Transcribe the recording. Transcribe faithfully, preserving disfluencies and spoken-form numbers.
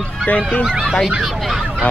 twenty? five.